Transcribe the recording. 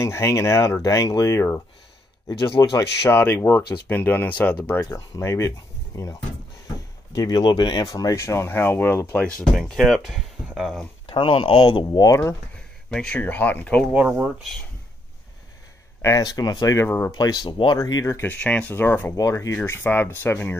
Hanging out or dangly, or it just looks like shoddy work that's been done inside the breaker. Maybe it, you know, give you a little bit of information on how well the place has been kept. Turn on all the water. Make sure your hot and cold water works. Ask them if they've ever replaced the water heater, because chances are if a water heater's 5 to 7 years